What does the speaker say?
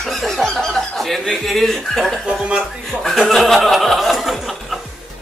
Si Enrique Gil. Coco Martin.